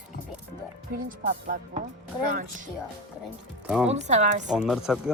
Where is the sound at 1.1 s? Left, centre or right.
Right.